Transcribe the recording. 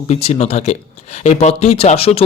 বিচ্ছিন্ন থাকে। এই পথটি 400।